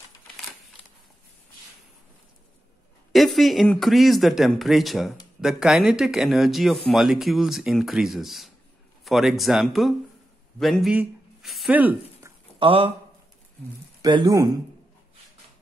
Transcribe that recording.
If we increase the temperature, the kinetic energy of molecules increases. For example, when we fill a balloon